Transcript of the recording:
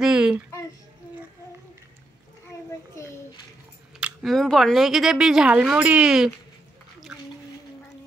ମୁଁ ବନେଇକି ଦେବି ଝାଲମୁଢ଼ି।